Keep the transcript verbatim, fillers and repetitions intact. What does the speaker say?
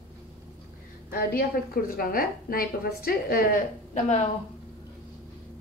D of X கொடுத்துருக்காங்க. நான் இப்போ ஃபஸ்ட்டு நம்ம.